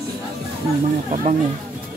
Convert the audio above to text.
Mga pabango.